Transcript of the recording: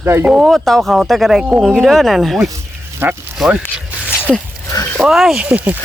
ได้อยู่ โอ้ เตาเขาแต่ก็ได้กุ้งอยู่เด้อนั่นน่ะ อุ้ย หัก ถอย โอ้ย